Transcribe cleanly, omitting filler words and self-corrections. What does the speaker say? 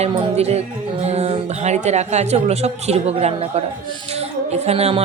মন্দিরে হাঁড়িতে রাখা আছে, ওগুলো সব ক্ষীরভোগ রান্না করা। এখানে আমার।